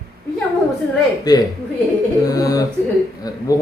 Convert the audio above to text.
ยังบ่ฮู้ชื่อเลย ติ บ่ฮู้ชื่อ เออบ่